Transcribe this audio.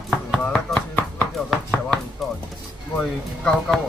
嘛，咱到时了再切完一道，我高高。